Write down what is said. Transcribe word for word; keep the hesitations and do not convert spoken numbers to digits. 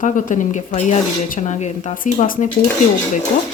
ಗೊತ್ತಾಗುತ್ತೆ ನಿಮಗೆ ಫ್ರೈ ಆಗಿದೆ ಚೆನ್ನಾಗಿ ಅಂತ. ಹಸಿ ವಾಸನೆ ಪೂರ್ತಿ ಹೋಗಬೇಕು.